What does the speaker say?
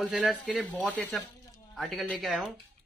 Wholesalers के लिए बहुत ही अच्छा आर्टिकल लेके आया हूँ।